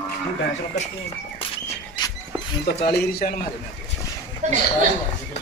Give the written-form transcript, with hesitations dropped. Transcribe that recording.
ये भैंस में कट्टी। उन तो काली ही रिशान मारे ना।